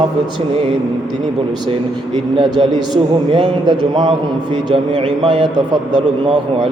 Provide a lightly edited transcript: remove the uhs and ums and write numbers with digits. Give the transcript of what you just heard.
হাফেজ ছিলেন, তিনি বলেছেন, ইন্না জালিসুহুম ইয়ানদাজু মাআহুম ফি জামি'i মা ইয়াতাফাদ্দালুল্লাহু।